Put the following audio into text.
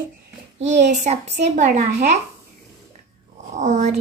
ये सबसे बड़ा है और।